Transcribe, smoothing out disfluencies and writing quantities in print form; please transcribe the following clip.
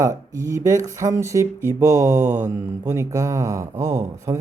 232번 보니까.